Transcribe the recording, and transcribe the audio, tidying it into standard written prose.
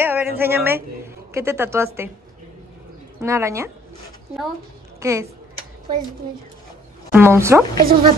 A ver, enséñame. ¿Qué te tatuaste? ¿Una araña? No. ¿Qué es? Pues mira. ¿Un monstruo? Es un